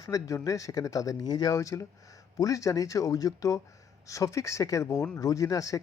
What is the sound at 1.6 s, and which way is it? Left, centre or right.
Speech, left.